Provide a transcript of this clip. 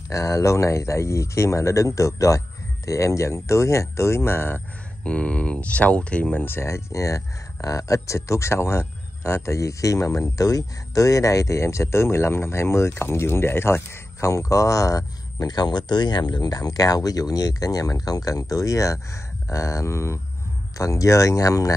Lô này tại vì khi mà nó đứng tược rồi thì em vẫn tưới ha, tưới mà sâu thì mình sẽ ít xịt thuốc sâu hơn. Tại vì khi mà mình tưới ở đây thì em sẽ tưới 15 5 20 cộng dưỡng để thôi, không có, mình không có tưới hàm lượng đạm cao. Ví dụ như cả nhà mình không cần tưới phần dơi ngâm nè.